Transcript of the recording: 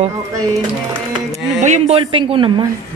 Okay, next. Ano ba yung ballpen ko naman?